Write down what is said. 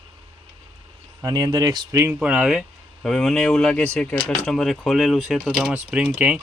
આની અંદર એક સ્પ્રિંગ પણ આવે. હવે મને એવું લાગે છે કે કસ્ટમરે ખોલેલું છે તો આમાં સ્પ્રિંગ ક્યાંય.